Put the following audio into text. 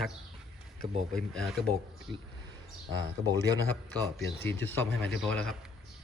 ชัก กระบอกไปกระบอกเลี้ยวนะครับ ก็เปลี่ยนซีลชุดซ่อมให้ใหม่เรียบร้อยแล้วครับ